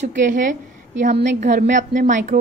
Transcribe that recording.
चुके हैं। ये हमने घर में अपने माइक्रो।